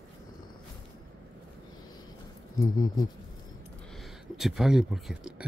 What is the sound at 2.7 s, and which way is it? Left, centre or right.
Speech, centre.